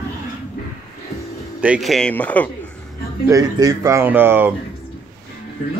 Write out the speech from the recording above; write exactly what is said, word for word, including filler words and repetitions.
They came up, they, they found um,